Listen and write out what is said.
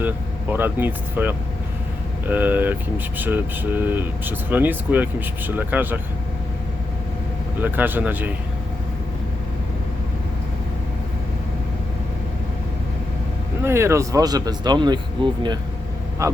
Poradnictwo jakimś przy schronisku, jakimś przy lekarzach. Lekarze nadziei. No i rozwożę bezdomnych głównie.